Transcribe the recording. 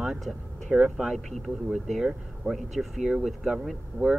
To terrify people who were there or interfere with government were.